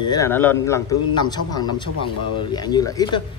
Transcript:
Nghĩa là nó lên lần thứ 5-6 phần, 5-6 phần mà dạng như là ít đó.